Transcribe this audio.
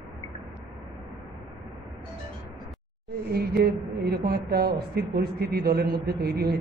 এই যে এইরকম একটা অস্থির পরিস্থিতি দলের মধ্যে তৈরি হয়েছে।